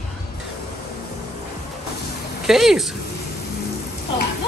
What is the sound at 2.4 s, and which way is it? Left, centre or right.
Speech, centre.